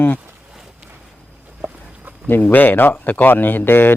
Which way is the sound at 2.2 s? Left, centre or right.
Left.